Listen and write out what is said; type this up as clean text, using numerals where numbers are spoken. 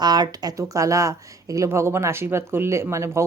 Art, এত কালা, এগুলো ভগবান আশীর্বাদ করলে মানে।